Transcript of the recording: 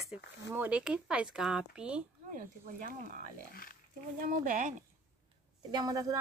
Amore, che fai, scappi? Noi non ti vogliamo male, ti vogliamo bene. Ti abbiamo dato da